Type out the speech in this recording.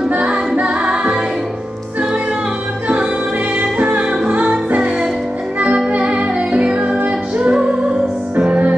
My mind. So you're gone and I'm haunted, and I bet you were just fine.